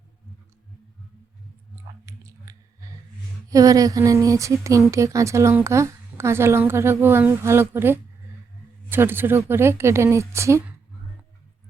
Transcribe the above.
এবারে এখানে নিয়েছি 3টে কাঁচা লঙ্কা। কাঁচা লঙ্কাটাকেও আমি ভালো করে ছোট ছোট করে কেটে নিচ্ছি।